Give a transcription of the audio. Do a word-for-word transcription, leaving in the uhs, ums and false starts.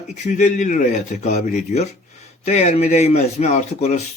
iki yüz elli liraya tekabül ediyor. Değer mi değmez mi artık orası.